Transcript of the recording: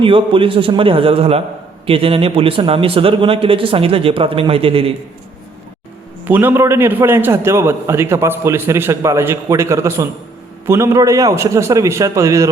युवक पोलीस स्टेशनमध्ये हजर झाला. केतन याने पोलिसांना मी सदर गुन्हा केल्याचे सांगितल्याचे प्राथमिक माहिती दिली. पूनम रोडे निरफळ यांच्या हत्येबाबत अधिक तपास पोलीस निरीक्षक बालाजी कोडे करत असून पूनम रोडे या औषधशास्त्र विषयात पदवीधर.